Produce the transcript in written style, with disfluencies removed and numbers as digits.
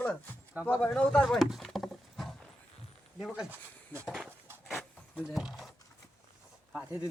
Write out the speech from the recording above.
તો ભાઈ ઉતાર ભાઈ, લે પકડ. હાથેથી.